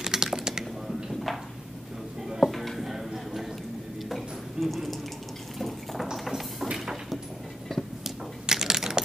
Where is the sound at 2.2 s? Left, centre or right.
Centre.